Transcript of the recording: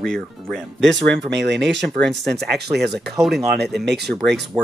Rear rim. This rim from Alienation, for instance, actually has a coating on it that makes your brakes work